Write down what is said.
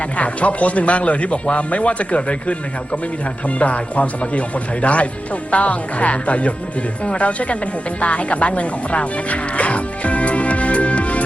นะครับชอบโพสต์หนึ่งมากเลยที่บอกว่าไม่ว่าจะเกิดอะไรขึ้นนะครับ ก็ไม่มีทางทำลายความสามัคคีของคนไทยได้ ถูกต้องค่ะ น้ำตาหยดเลยทีเดียว เราช่วยกันเป็นหูเป็นตาให้กับบ้านเมืองของเรานะคะ ครับ